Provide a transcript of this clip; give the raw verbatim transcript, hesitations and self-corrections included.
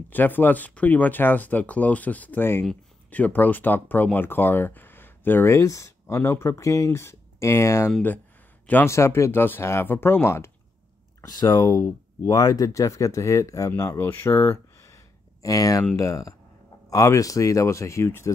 Jeff Lutz pretty much has the closest thing to a Pro Stock Pro Mod car there is on No Prep Kings, and John Sapia does have a Pro Mod. So why did Jeff get the hit? I'm not real sure. And uh, obviously that was a huge